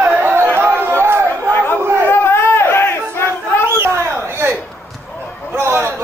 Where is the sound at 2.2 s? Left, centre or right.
Left.